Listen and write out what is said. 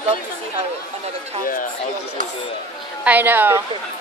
Love to see how another town. Yeah, I was just gonna say that. I know.